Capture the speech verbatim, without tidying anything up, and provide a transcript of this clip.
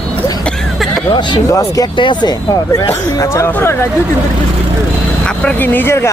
Glass কি একটাই আছে? আচ্ছা, আপনার কি নিজের গাছ?